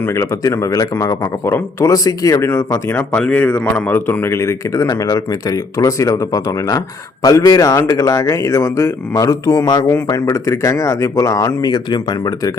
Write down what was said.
நன்மைகளை பற்றி நம்ம விளக்கமாக பார்க்க போகிறோம். துளசிக்கு அப்படின்னு வந்து பார்த்தீங்கன்னா பல்வேறு விதமான மருத்துவ நன்மைகள் இருக்கின்றது நம்ம எல்லாருக்குமே தெரியும். துளசியில் வந்து பார்த்தோம் அப்படின்னா பல்வேறு ஆண்டுகளாக இதை வந்து மருத்துவமாகவும் பயன்படுத்தியிருக்காங்க, அதே போல் ஆன்மீகத்திலையும் பயன்படுத்தியிருக்காங்க.